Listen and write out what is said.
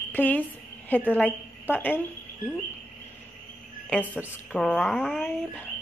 Please hit the like button and subscribe.